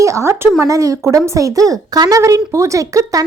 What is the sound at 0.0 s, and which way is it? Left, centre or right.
A woman's voice, right.